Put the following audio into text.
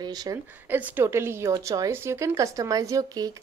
It's totally your choice. You can customize your cake.